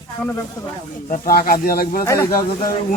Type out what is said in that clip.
টাকা দেওয়া লাগবে না।